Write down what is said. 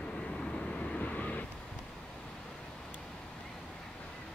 (no speech)